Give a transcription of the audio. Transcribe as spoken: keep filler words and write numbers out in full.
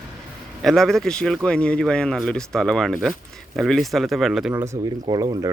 എല്ലാവിധ കൃഷികൾക്കും അനുയോജ്യമായ നല്ലൊരു സ്ഥലമാണിത്. നിലവിൽ ഈ സ്ഥലത്ത് വെള്ളത്തിനുള്ള സൗകര്യം കുളമുണ്ട്.